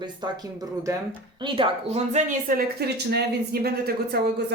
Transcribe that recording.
Z takim brudem. I tak, urządzenie jest elektryczne, więc nie będę tego całego